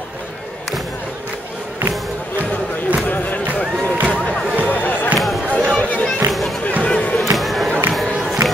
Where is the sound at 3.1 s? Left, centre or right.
Left.